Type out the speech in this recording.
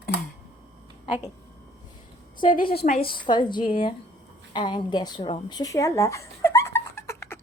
Okay. So this is my study and guest room. Sushiela.